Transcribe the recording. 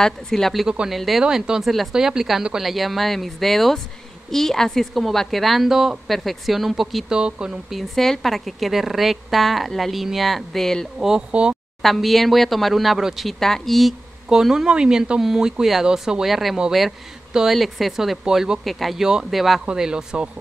Si la aplico con el dedo, entonces la estoy aplicando con la yema de mis dedos y así es como va quedando. Perfecciono un poquito con un pincel para que quede recta la línea del ojo. También voy a tomar una brochita y con un movimiento muy cuidadoso voy a remover todo el exceso de polvo que cayó debajo de los ojos.